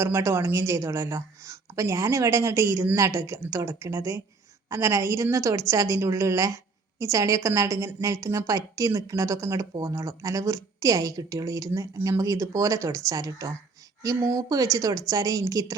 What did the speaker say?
ഓർമ്മ ഉണങ്ങുകയും ചെയ്തോളുമല്ലോ. അപ്പം ഞാനിവിടെ ഇങ്ങോട്ട് ഇരുന്നാട്ടോ തുടക്കണത്. എന്താ പറയുക, ഇരുന്ന് തുടച്ചാൽ അതിന്റെ ഉള്ളിലുള്ള ഈ ചളിയൊക്കെ നിലത്തിങ്ങ പറ്റി നിൽക്കണതൊക്കെ ഇങ്ങോട്ട് പോന്നോളും. നല്ല വൃത്തിയായി കിട്ടിയുള്ളൂ ഇരുന്ന് നമുക്ക് ഇതുപോലെ തുടച്ചാൽ കേട്ടോ. ഈ മൂപ്പ് വെച്ച് തുടച്ചാൽ എനിക്ക് ഇത്ര.